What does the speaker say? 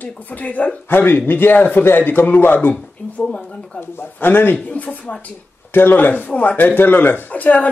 Ko fauteuil tan. Habi, mi jeeya fauteuil ɗi kam luɓa ɗum. Yimɓe fof ma nganndu ka luɓaɗo. A nani? Yimɓe fof ma tin. Tello les. Eyyi, tello les.